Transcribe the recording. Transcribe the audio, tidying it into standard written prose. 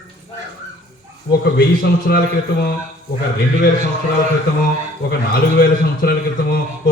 ఒక 1000 సంవత్సరాల క్రితమో, ఒక 2000 సంవత్సరాల క్రితమో, ఒక 4000 సంవత్సరాల క్రితమో.